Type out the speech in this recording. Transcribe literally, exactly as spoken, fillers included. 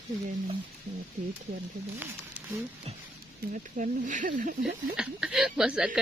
ยายหนึ่งถือทวนใช่ไหม หัวทวนลงมา หัวสัก